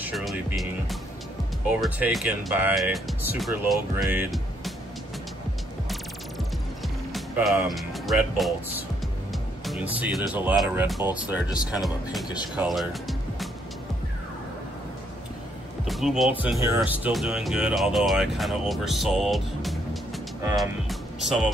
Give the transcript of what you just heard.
Surely being overtaken by super low grade red bolts. You can see there's a lot of red bolts there, just kind of a pinkish color. The blue bolts in here are still doing good, although I kind of oversold some of